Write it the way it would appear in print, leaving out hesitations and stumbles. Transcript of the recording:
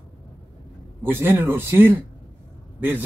جزئين الأرسيل.